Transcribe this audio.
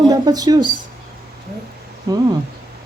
Dapat shoes.